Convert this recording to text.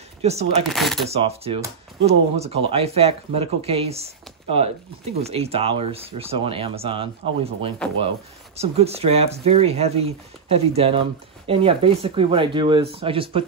Just so I can take this off too. Little, what's it called, IFAK medical case. I think it was $8 or so on Amazon. I'll leave a link below. Some good straps, very heavy, heavy denim. And yeah, basically what I do is I just put